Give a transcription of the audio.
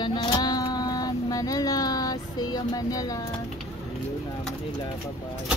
Na lang, Manila. See you, Manila. See you na Manila. Bye-bye.